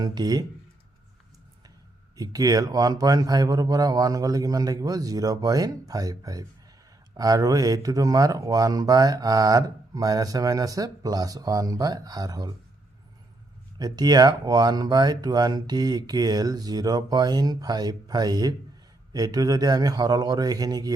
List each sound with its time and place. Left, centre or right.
0.0 s speech: right
2.1 s speech: right
13.7 s speech: right